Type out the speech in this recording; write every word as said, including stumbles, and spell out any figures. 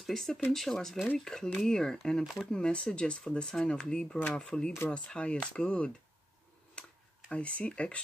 Please step in, show us very clear and important messages for the sign of Libra, for Libra's highest good. I see extra.